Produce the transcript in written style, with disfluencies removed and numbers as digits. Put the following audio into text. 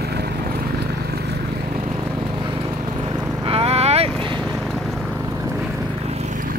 All right.